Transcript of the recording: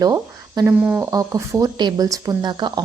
మనము ఒక 4 table spoon దాకా.